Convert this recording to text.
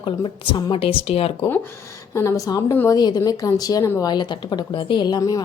குழம்பு செம்ம டேஸ்டியாக இருக்கும். நம்ம சாப்பிடும்போது எதுவுமே க்ரன்ச்சியாக நம்ம வாயில் தட்டுப்படக்கூடாது. எல்லாமே.